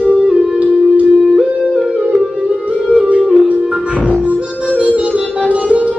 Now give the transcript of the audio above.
(no speech)